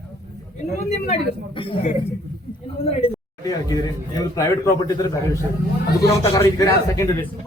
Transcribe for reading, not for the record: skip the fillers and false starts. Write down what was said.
ಇನ್ನು ಮುಂದೆ ನಿಮ್ ನಡೀತು, ಇನ್ನು ಮುಂದೆ ನಡೀತು. ಹಾಕಿದ್ರಿ, ನಿಮ್ದು ಪ್ರೈವೇಟ್ ಪ್ರಾಪರ್ಟಿ ಇದ್ರೆ ಬೇರೆ ವಿಷಯ. ಅದಕ್ಕೂ ನಾವು ತಕರಾರು ಇದ್ರೆ ಸೆಕೆಂಡರಿ.